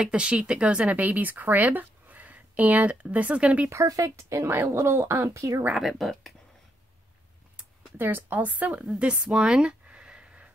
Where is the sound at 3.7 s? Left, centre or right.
Right.